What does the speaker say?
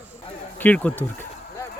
கீழ்கொத்தூருக்கு.